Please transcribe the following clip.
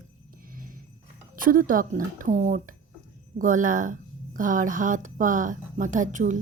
শুধু ত্বক না, ঠোঁট, গলা, ঘাড়, হাত, পা, মাথার চুল।